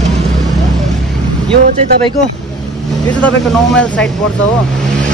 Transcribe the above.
यो चाहिँ तपाईँको 9 mile side पर्छ हो।